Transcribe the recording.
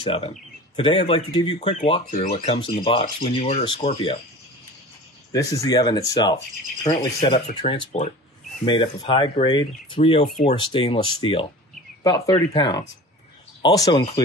Oven. Today I'd like to give you a quick walkthrough of what comes in the box when you order a Scorpio. This is the oven itself, currently set up for transport, made up of high-grade 304 stainless steel, about 30 pounds. Also included